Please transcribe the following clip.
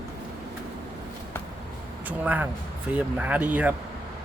ช่วงล่างเฟรมหนาดีครับ